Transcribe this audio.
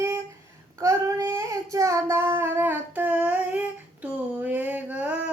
करुणेच्या दारात ये, तू ये ग.